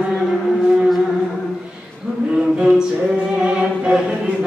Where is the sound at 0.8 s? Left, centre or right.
Centre.